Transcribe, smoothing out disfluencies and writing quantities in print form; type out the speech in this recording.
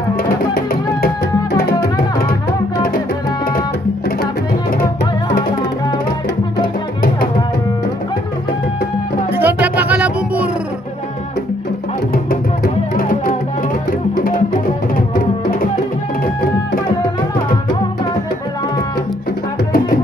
Diggante Pakala bu Mbour.